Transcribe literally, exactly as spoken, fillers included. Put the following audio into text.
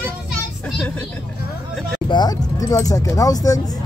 Bad. Give me one second. How's things?